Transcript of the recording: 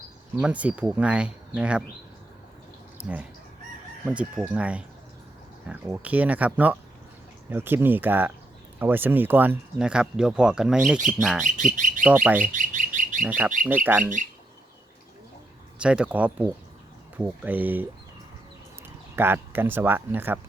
มันสิผูกง่ายนะครับ นี่ มันสิผูกง่าย โอเคนะครับเนาะ เดี๋ยวคลิปนี้ก็เอาไว้ส่ำนี้ก่อนนะครับ เดี๋ยวพ้อกันใหม่ในคลิปหน้า คลิปต่อไปนะครับ ในการ ใช้ตะขอผูกไอ้ กาดกันสวะนะครับ